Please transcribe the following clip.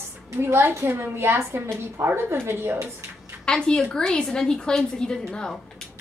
We like him and we ask him to be part of the videos. And he agrees, and then he claims that he didn't know.